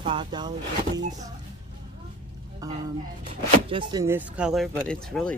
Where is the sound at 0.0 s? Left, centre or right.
Centre.